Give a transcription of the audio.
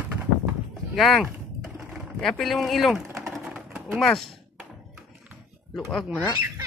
Gang. Iapil imong ilong. Umas. Luag man na.